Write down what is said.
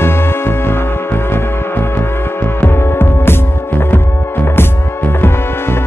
(no speech)